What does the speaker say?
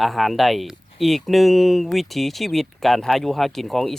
อาหารได้ อีกหนึ่งวิถีชีวิตการหาอยู่หากินของอี